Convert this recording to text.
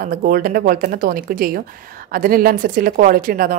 ഗോൾഡിന്റെ പോലെ തന്നെ തോന്നിക്കും ചെയ്യും. അതിനെല്ലാം അനുസരിച്ചുള്ള ക്വാളിറ്റി ഉണ്ട്.